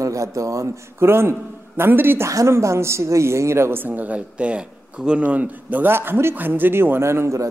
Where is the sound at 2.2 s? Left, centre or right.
Right.